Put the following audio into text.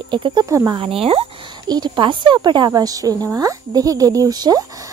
එකක ප්‍රමාණය. ඊට පස්සේ අපට අවශ්‍ය වෙනවා දෙහි ගෙඩි උෂ.